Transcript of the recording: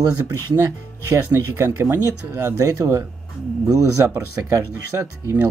Была запрещена частная чеканка монет, а до этого было запросто. Каждый штат имел